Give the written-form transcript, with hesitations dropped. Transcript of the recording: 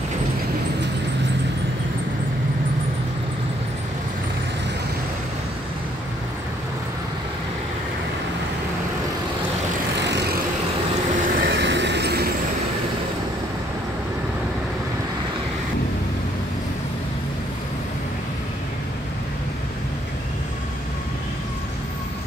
(no speech)